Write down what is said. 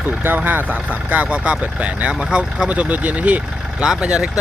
0953399988 นะครับมาเข้ามาชมตัวจริงได้ที่ร้านปัญญาแท็กเตอร์